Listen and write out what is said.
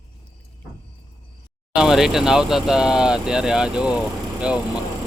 અમે રિટર્ન આવતા હતા ત્યારે આ જુઓ કેવો.